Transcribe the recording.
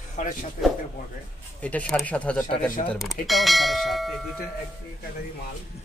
7.5-এর ভিতরে পড়বে। এটা 7,500 টাকার ভিতরে। এটাও 7.5, এই দুইটা একই কালারই মাল।